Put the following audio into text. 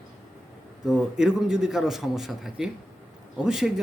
তো এরকম যদি কারো সমস্যা থাকে অবশ্যই একজন।